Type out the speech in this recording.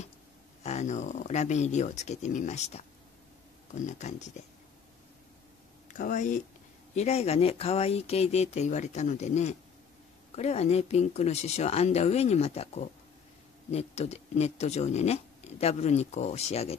ラメ入りをつけてみました。こんな感じで。かわいい。依頼がね、かわいい系でって言われたのでね、これはね、ピンクの刺繍を編んだ上にまたこう、ネット上にね、ダブルにこう仕上げ